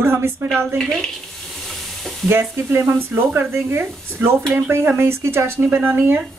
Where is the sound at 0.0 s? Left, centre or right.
Right.